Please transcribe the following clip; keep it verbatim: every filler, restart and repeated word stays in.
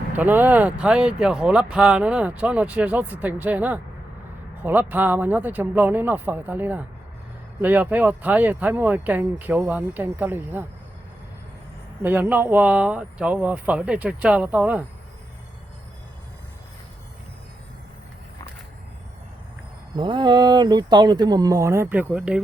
Cho nó thấy thì hồ lắp phà nó nè, cho nó chia rau thịt thành xe nè, hồ lắp phà mà nhớ tới chấm lo nên nó phở ta lên nè, là giờ phải vào thái thái mua canh kiểu bán canh cá lì nè, là giờ nó qua cho vào phở để cho cha là tao nè, nó lùi tao nó từ mà mò nè, bây giờ đây.